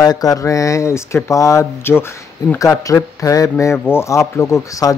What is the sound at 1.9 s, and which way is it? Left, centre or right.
Speech, left.